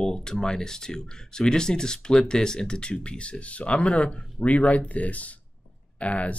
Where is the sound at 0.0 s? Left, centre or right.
Centre.